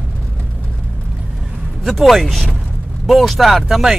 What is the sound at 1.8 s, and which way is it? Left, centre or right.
Speech, centre.